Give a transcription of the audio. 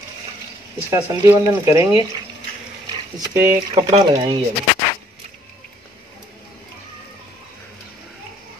इसका संधिबंधन करेंगे, इस पे कपड़ा लगाएंगे अभी।